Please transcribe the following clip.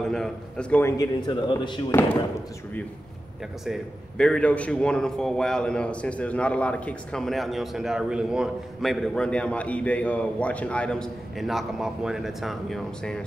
And let's go ahead and get into the other shoe and then wrap up this review. Like I said, very dope shoe, wanted them for a while, and since there's not a lot of kicks coming out, you know what I'm saying, that I really want, I'm able to run down my eBay watching items and knock them off one at a time, you know what I'm saying?